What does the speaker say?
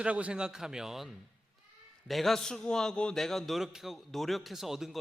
라고 생각하면 내가 수고하고 내가 노력해서 얻은